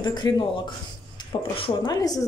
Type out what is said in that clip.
Эндокринолог. Попрошу анализы.